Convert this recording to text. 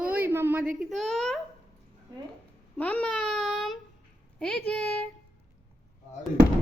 ওই মাম্মা দেখি তো, মাম্মা এই যে।